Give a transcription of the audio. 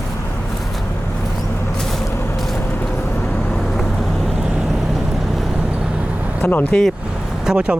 ถนนที่ท่านผู้ชม